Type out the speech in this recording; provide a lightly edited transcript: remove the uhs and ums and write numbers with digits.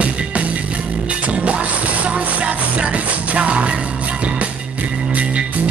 To watch the sunset set its time.